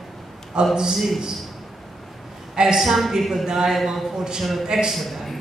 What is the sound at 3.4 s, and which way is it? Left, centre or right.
A man's voice, centre.